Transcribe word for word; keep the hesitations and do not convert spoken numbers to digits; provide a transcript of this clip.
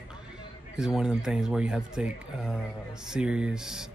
It's one of them things where you have to take uh, serious.